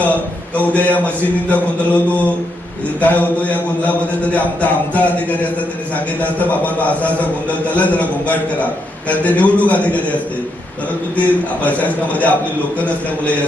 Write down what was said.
का उद्या या मशीनीचा गोंधळ होतो, काय होतो या गोंधळामध्ये तरी आमचा आमचा अधिकारी असता, त्यांनी सांगितलं असतं, बाबा असा असा गोंधळ चालला, जरा गोंगाट करा, कारण ते निवडणूक अधिकारी असते. परंतु ते प्रशासनामध्ये आपले लोक नसल्यामुळे या.